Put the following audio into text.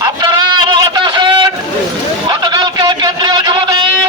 আপনারা অবগত আছেন, গতকালকে কেন্দ্রীয় যুবদল।